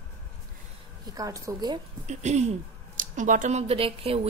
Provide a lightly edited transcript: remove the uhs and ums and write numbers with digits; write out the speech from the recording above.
ये कार्ड्स हो गए। Bottom of the deck है।